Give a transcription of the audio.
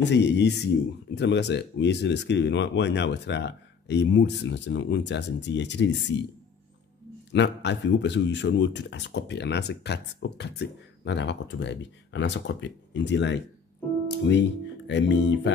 Sɛ yɛ C o, nti na mɛka sɛ wei si no scale no woanya awɔtrɛ a ɛyɛ modes no so no wonte ase, nti yɛkyerɛ ne C. Na afei wopɛ sɛ woyi so no, watu as copy anaasɛ cut, wo cut na de akɔto baabi anaasɛ copy. Nti like wei ɛmi fa.